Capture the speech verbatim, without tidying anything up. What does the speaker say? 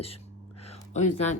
O yüzden.